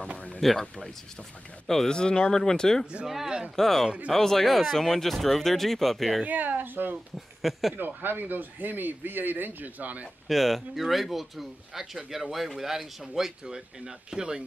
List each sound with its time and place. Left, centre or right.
0.4 s speech: centre
1.7 s speech: centre
2.3 s speech: centre
6.2 s speech: right
10.2 s speech: centre